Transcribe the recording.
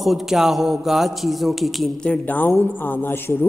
खुद क्या होगा, चीज़ों की कीमतें डाउन आना शुरू।